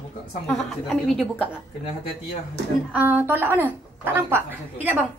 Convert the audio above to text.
Buka sama. Ambil video buka kak. Kena hati-hati lah. Tolak mana? Tak nampak. Kejap bang.